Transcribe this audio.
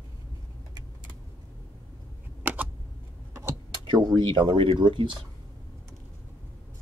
Joe Reed on the rated rookies.